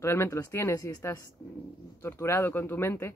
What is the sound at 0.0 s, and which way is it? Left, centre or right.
Speech, left.